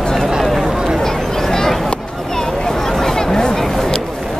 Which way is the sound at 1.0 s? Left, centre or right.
Centre.